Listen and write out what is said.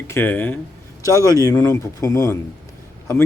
이렇게 짝을 이루는 부품은 한번.